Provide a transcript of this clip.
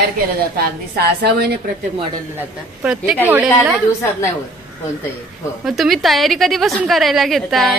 तयार केलं जातं. अगदी 6-6 महिने प्रत्येक मॉडेल लागतात. प्रत्येक हे काही एका मॉडेलला? अर्ध्या दिवसात नाही होत कोणतंही. हो. मग तुम्ही तयारी कधीपासून करायला घेता?